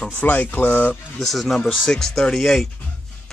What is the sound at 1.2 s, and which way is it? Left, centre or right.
Speech, centre.